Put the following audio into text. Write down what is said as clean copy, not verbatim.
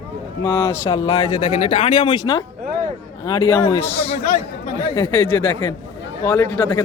মাশাআল্লাহ, এই যে দেখেন, এটা আড়িয়া মহিষ না? আড়িয়া মহিষ। এই যে দেখেন কোয়ালিটিটা দেখেন।